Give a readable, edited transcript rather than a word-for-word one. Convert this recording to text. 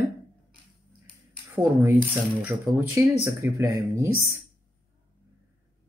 Форму яйца мы уже получили. Закрепляем низ.